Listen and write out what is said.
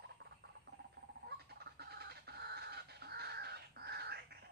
(no speech)